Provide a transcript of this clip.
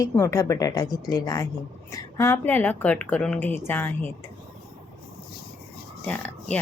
एक मोठा बटाटा घेतलेला आहे, हा आपल्याला कट करून घ्यायचा आहे.